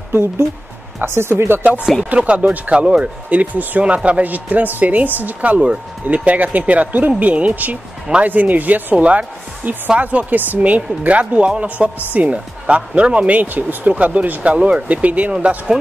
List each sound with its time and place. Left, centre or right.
0.1 s speech: right
1.6 s speech: right
2.7 s speech: right
8.9 s speech: right
15.3 s speech: centre